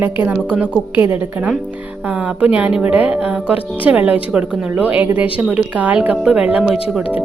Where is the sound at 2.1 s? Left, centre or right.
Centre.